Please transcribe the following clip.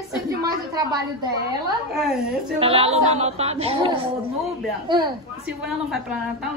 Demais o trabalho dela. É, Ela é aluna nota 10. Ô, Núbia, Silvana não vai pra Natal?